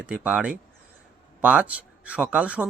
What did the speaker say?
যেতে পারে। 5, সকাল।